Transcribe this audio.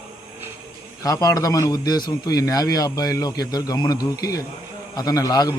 కాపాడదామనే ఉద్దేశంతో ఈ నేవీ అబ్బాయిల్లో ఒక ఇద్దరు గమ్మున దూకి అతన్ని.